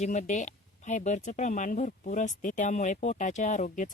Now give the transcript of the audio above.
मध्ये फायबरचं प्रमाण भरपूर असते, त्यामुळे पोटाचे आरोग्य.